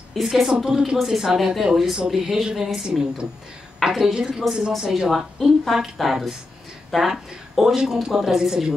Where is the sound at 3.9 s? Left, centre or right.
Centre.